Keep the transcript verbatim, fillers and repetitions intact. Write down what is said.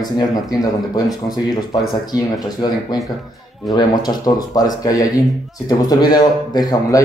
Enseñar una tienda donde podemos conseguir los pares aquí en nuestra ciudad, en Cuenca. Les voy a mostrar todos los pares que hay allí. Si te gustó el video, deja un like.